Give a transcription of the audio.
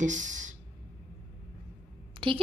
This, ठीक है।